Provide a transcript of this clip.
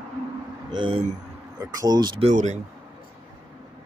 And a closed building.